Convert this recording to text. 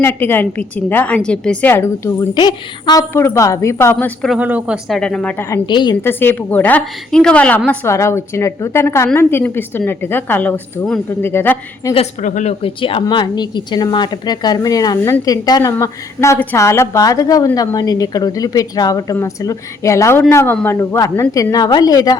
నట్టుగా అనిపించిందా అని చెప్పేసి అడుగుతూ ఉంటే అప్పుడు బాబీ పాపం స్పృహలోకి వస్తాడనమాట. అంటే ఇంతసేపు కూడా ఇంకా వాళ్ళ అమ్మ స్వర వచ్చినట్టు తనకు అన్నం తినిపిస్తున్నట్టుగా కళ్ళ వస్తూ ఉంటుంది కదా. ఇంకా స్పృహలోకి వచ్చి, అమ్మ నీకు ఇచ్చిన మాట ప్రకారమే నేను అన్నం తింటానమ్మా, నాకు చాలా బాధగా ఉందమ్మా నేను ఇక్కడ వదిలిపెట్టి రావటం, అసలు ఎలా ఉన్నావమ్మా నువ్వు, అన్నం తిన్నావా లేదా?